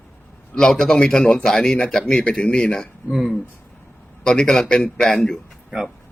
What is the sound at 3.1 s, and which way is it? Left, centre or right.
Speech, centre.